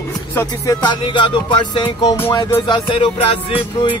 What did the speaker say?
Só que cê tá ligado, parceiro, em comum é 2-0 Brasil pro.